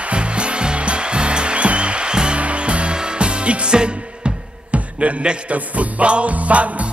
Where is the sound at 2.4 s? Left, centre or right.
Right.